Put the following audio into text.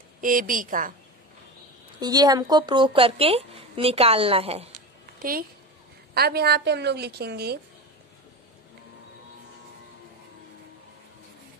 AB का। ये हमको प्रूव करके निकालना है। ठीक, अब यहाँ पे हम लोग लिखेंगे।